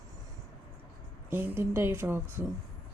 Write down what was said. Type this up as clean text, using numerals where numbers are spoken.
ఏం తింటాయి ఫ్రాగ్స్?